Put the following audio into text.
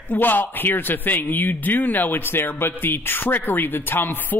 Well, here's the thing. You do know it's there, but the trickery, the tomfoolery.